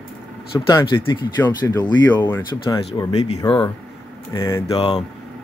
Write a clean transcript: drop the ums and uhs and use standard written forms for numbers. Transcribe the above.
Sometimes I think he jumps into Leo, and sometimes, or maybe her, and.